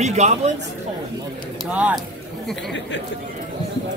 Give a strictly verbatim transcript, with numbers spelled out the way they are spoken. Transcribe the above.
Goblins? Oh, mother of God.